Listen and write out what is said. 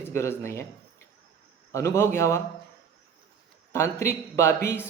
गरज नाही आहे. अनुभव घ्यावा. तांत्रिक बाबी.